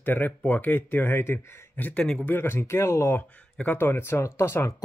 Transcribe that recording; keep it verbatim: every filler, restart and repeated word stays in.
Sitten reppua keittiöön heitin ja sitten niin kuin vilkasin kelloa ja katsoin, että se on tasan.